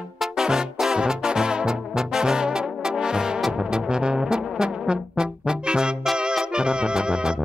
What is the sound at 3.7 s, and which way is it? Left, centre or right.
Brass instrument, right.